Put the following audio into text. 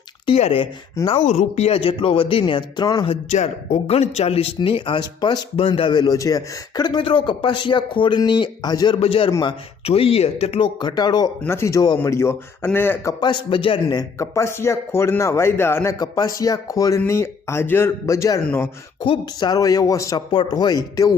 ત્યારે 9 રૂપિયા જેટલો વધીને 3039ની આસપાસ બંધ આવેલો છે. ખેડૂત મિત્રો, કપાસિયા ખોળની હાજર બજારમાં જોઈએ તેટલો ઘટાડો નથી જોવા મળ્યો અને કપાસ બજારને કપાસિયા ખોળના વાયદા અને કપાસિયા ખોળની હાજર બજારનો ખૂબ સારો એવો સપોર્ટ હોય તેવું.